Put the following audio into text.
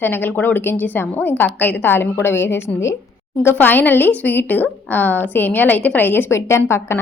శనగలు కూడా ఉడికించేసాము. ఇంకా అక్క అయితే తాలింపు కూడా వేసేసింది. ఇంకా ఫైనల్లీ స్వీట్ సేమియాలు అయితే ఫ్రై చేసి పెట్టాను పక్కన.